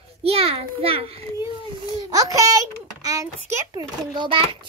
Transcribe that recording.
Yeah, that. Okay, and Skipper can go back.